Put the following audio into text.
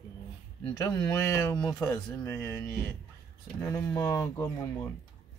Ntho e nngwe mo fase meyone se na le maaka mo mona.